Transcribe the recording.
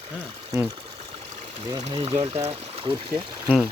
হ্যাঁ। হুম। দেখুন, এই জলটা পড়ছে। হুম।